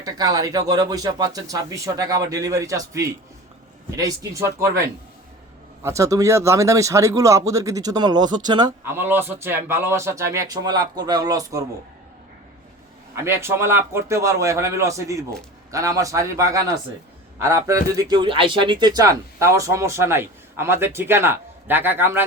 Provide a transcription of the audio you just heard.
একটা কালার, এটা ঘরে বসে পাচ্ছেন 2600 টাকা, আবার delivery charge free. এটা স্ক্রিনশট করবেন। আচ্ছা, তুমি যে দামি দামি শাড়িগুলো আপুদেরকে দিচ্ছ, তোমার লস হচ্ছে না? আমার লস হচ্ছে, আমি ভালোবাসা চাই, আমি এক সময় লাভ করবো, এখন লস করব। আমি এক সময় লাভ করতে পারবো, এখন আমি লসে দিব, কারণ আমার শাড়ির বাগান আছে। আর আপনারা যদি কেউ আইসা নিতে চান তাও সমস্যা নাই। আমাদের ঠিকানা ঢাকা কামরাঙ্গা।